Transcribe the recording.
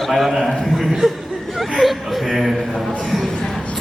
ไปแล้วนะ โอเคนะครับ